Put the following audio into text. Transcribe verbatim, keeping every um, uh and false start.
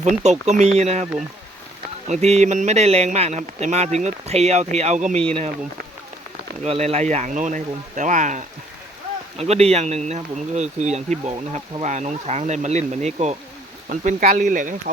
ฝนตกก็มีนะครับผม บางทีมันไม่ได้แรงมากนะครับ แต่มาถึงก็เทเอาเทเอาก็มีนะครับผม ก็หลายๆอย่างเนอะนะครับผม แต่ว่า มันก็ดีอย่างหนึ่งนะครับ ผมก็คืออย่างที่บอกนะครับ ถ้าว่าน้องช้างได้มาเล่นแบบนี้ก็ มันเป็นการรีแลกซ์ให้เขา